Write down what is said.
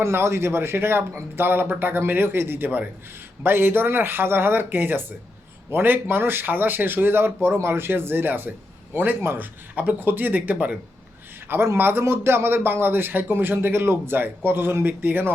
নাও দিতে পারে, সেটাকে দালাল আপনার টাকা মেরেও খেয়ে দিতে পারে। ভাই, এই ধরনের হাজার হাজার কেস আছে। অনেক মানুষ সাজা শেষ হয়ে যাওয়ার পরও মালয়েশিয়ার জেলে আছে, অনেক মানুষ, আপনি খতিয়ে দেখতে পারেন। আবার মাঝে মধ্যে আমাদের বাংলাদেশ হাই কমিশন থেকে লোক যায়, কতজন ব্যক্তি এখানে।